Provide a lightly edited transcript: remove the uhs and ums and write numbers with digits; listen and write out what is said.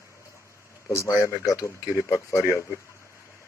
Poznajemy gatunki ryb akwariowych.